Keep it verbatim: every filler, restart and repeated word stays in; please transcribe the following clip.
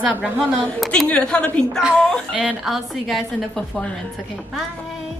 Up，然后呢，订阅他的频道哦。 And I'll see you guys in the performance. Okay, bye.